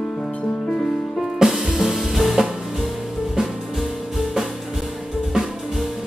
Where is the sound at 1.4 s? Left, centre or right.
Centre.